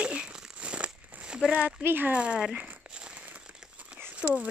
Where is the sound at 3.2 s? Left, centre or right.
Right.